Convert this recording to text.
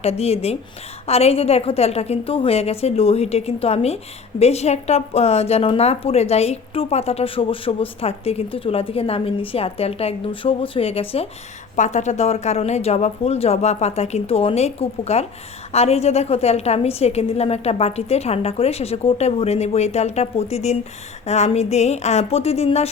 দিয়ে দিই। আর এই যে দেখো তেলটা কিন্তু হয়ে গেছে। লো হিটে কিন্তু আমি বেশি একটা যেন না পুড়ে যায়, একটু পাতাটা সবুজ সবুজ থাকতে কিন্তু চুলা থেকে নামিয়ে নিছি। আর তেলটা একদম সবুজ হয়ে গেছে পাতাটা দেওয়ার কারণে। জবা ফুল, জবা পাতা কিন্তু অনেক উপকার। আর এই যে দেখো তেলটা আমি ছেঁকে নিলাম একটা বাটিতে, ঠান্ডা করে শেষে কোটায় ভরে নেব। এই তেলটা প্রতিদিন আমি দিই, প্রতিদিন না।